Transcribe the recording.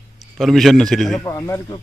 Permission નથી લીધી. અમારે.